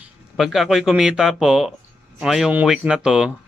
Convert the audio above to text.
Pag ako'y kumita po, ngayong week na to,